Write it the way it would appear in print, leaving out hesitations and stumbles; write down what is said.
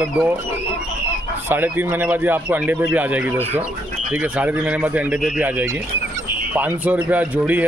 2-3.5 महीने बाद ये आपको अंडे पे भी आ जाएगी दोस्तों, ठीक है। 3.5 महीने बाद अंडे पे भी आ जाएगी। 500 रुपया जोड़ी है।